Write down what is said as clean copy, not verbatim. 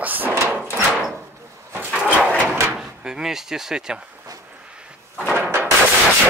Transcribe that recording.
Вместе с этим.